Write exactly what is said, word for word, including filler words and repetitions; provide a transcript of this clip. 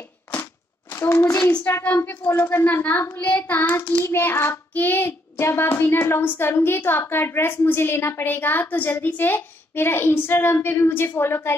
तो मुझे इंस्टाग्राम पे फॉलो करना ना भूले, ताकि मैं आपके जब आप विनर लॉन्च करूंगी तो आपका एड्रेस मुझे लेना पड़ेगा। तो जल्दी से मेरा इंस्टाग्राम पे भी मुझे फॉलो कर।